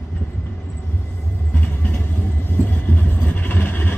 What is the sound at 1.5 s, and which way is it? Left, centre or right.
Vehicle, left.